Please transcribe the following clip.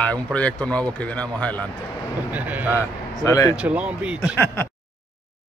Un proyecto nuevo que viene más adelante. Ah, sale. Pinche Long Beach.